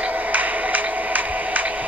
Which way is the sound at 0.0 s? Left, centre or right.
Right.